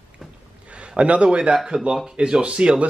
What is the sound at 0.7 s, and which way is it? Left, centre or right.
Speech, right.